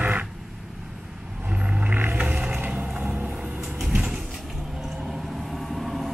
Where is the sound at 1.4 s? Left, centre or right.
Right.